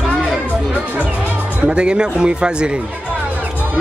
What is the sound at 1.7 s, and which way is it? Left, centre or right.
Speech, centre.